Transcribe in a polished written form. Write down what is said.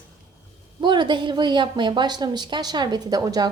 Bu arada helvayı yapmaya başlamışken şerbeti de ocağa